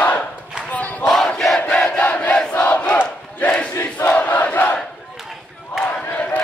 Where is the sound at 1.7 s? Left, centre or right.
Left.